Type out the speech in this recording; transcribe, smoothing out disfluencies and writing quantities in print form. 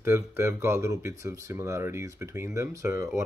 They've got little bits of similarities between them. So what